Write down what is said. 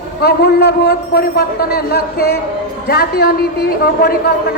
ও মূল্যবোধ পরিবর্তনের লক্ষ্যে জাতীয় নীতি ও পরিকল্পনা।